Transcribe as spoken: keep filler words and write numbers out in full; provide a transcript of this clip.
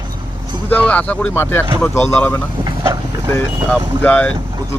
সুবিধা হবে, আশা করি মাঠে এক ফোঁটা জল দাঁড়াবে না। এতে আহ, পূজায় প্রচুর।